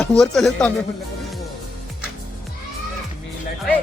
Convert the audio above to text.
वर चालेल तांब्या.